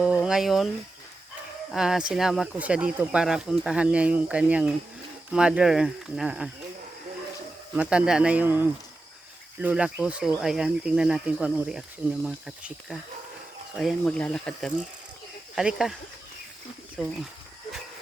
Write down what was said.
Ngayon, sinama ko siya dito para puntahan niya yung kanyang mother na matanda na yung lola ko. So, ayan, tingnan natin kung anong reaksyon niya, mga kachika. So, ayan, maglalakad kami. Halika. So,